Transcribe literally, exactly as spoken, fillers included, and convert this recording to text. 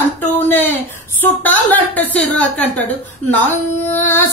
అంటూనే చుట్టాలంటే సిరాకంటాడు నా.